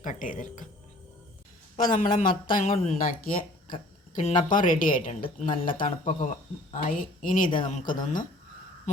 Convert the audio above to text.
Cut ചെയ്തെടുക്കാം. അപ്പോൾ നമ്മളെ മത്തൻ കൊണ്ടുണ്ടാക്കിയ കിണ്ണപ്പം റെഡി ആയിട്ടുണ്ട്. നല്ല തണുപ്പൊക്കെ ആയി. ഇനി ഇത് നമുക്കിതൊന്ന്